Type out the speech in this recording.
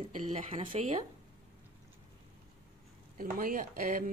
الحنفية المية.